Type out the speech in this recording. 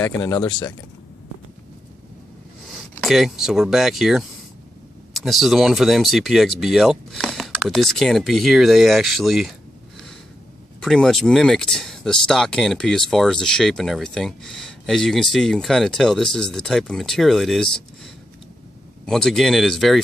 Back in another second. Okay, so we're back here. This is the one for the MCPX BL. With this canopy here, they actually pretty much mimicked the stock canopy as far as the shape and everything. As you can see, you can kind of tell this is the type of material it is. Once again, it is very